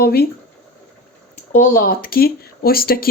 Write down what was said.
Оладки, ось такі.